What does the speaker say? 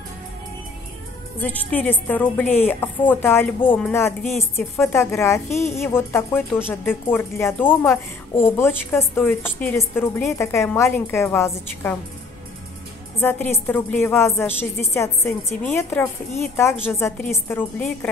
За 400 рублей фотоальбом на 200 фотографий. И вот такой тоже декор для дома. Облачко стоит 400 рублей, такая маленькая вазочка. За 300 рублей ваза 60 сантиметров. И также за 300 рублей